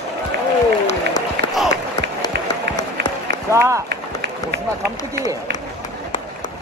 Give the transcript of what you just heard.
さあ、小島完璧。